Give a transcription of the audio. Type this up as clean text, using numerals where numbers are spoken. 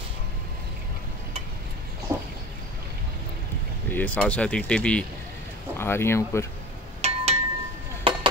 ये साथ साथ ईंटें भी आ रही हैं ऊपर।